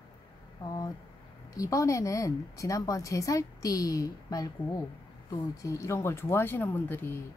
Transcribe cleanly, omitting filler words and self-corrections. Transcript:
이번에는 지난번 제살띠 말고 또 이제 이런 걸 좋아하시는 분들이